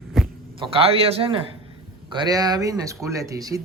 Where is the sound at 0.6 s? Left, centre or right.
Centre.